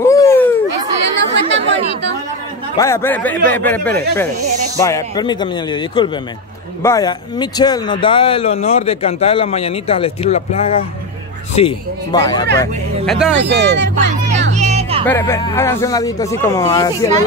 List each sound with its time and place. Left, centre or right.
0.0 s a sound: centre
2.8 s speech: centre
12.5 s speech: centre
13.4 s speech: right
14.5 s a sound: right
15.0 s speech: centre